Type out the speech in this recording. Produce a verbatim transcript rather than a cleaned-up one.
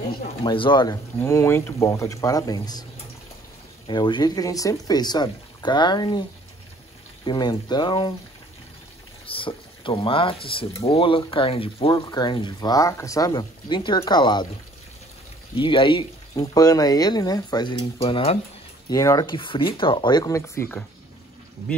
Mas olha, muito bom, tá de parabéns. É o jeito que a gente sempre fez, sabe? Carne, pimentão, tomate, cebola, carne de porco, carne de vaca, sabe? Tudo intercalado. E aí empana ele, né? Faz ele empanado. E aí na hora que frita, ó, olha como é que fica.